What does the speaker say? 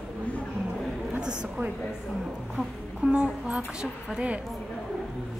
まずすごい、このワークショップで。